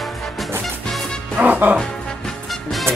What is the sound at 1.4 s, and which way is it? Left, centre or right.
Music, right.